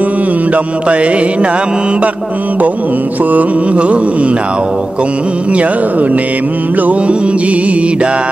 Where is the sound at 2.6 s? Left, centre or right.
Right.